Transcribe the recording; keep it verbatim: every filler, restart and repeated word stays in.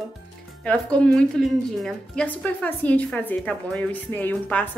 Ela ficou muito lindinha e é super facinho de fazer, tá bom? Eu ensinei um passo.